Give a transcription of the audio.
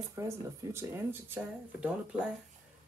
Present, or future energy, child. If it don't apply,